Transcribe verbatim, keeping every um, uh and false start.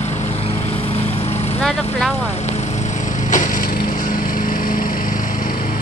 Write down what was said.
A lot of flowers.